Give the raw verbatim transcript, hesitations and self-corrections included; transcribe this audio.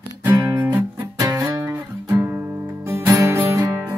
(no speech)